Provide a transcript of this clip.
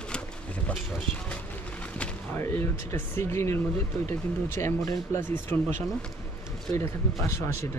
এটা 580। আর এই হচ্ছে একটা সি গ্রিনের মধ্যে, তো এটা কিন্তু হচ্ছে embroidery plus stone বসানো, তো এটা থাকবে 580 টাকা।